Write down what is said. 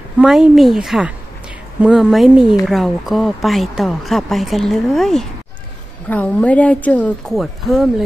ไม่มีค่ะ เมื่อไม่มีเราก็ไปต่อค่ะไปกันเลย เราไม่ได้เจอขวดเพิ่มเลย